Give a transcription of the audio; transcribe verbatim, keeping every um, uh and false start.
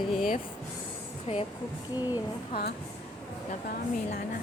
ฟเครปคุกกี้นะคะ แล้วก็มีร้านอา